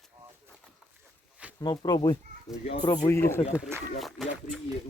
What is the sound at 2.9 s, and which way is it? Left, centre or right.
Speech, left.